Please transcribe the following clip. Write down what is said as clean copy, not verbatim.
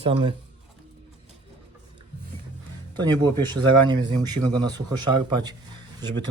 To nie było pierwsze zalanie, więc nie musimy go na sucho szarpać, żeby ten